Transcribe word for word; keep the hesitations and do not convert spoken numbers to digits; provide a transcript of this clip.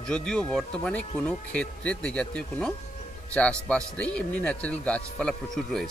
যদিও বর্তমানে কোনো ক্ষেত্রে এ জাতীয় কোনো চাষবাস নেই, এমনি ন্যাচারাল গাছপালা প্রচুর রয়েছে।